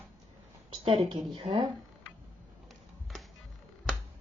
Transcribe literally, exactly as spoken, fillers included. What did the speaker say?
Cztery kielichy.